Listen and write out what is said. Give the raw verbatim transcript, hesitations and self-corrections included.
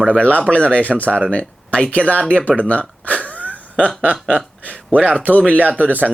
നമ്മുടെ വെള്ളാപ്പള്ളി നടേശൻ സാറിന് ഐക്യദാർഢ്യപ്പെടുന്ന ഒരർത്ഥവുമില്ലാത്തൊരു സംഗതി.